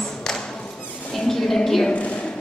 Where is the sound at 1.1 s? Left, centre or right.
Centre.